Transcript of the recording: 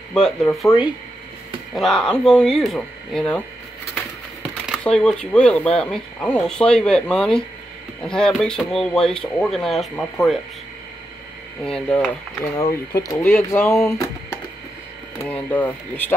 But they're free, and I'm going to use them, you know. Say what you will about me. I'm going to save that money and have me some little ways to organize my preps. And, you know, you put the lids on, and you stack.